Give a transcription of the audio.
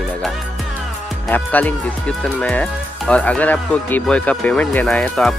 मिलेगा। ऐप का link description में है। और अगर आपको गिव अवे का पेमेंट लेना है तो आप।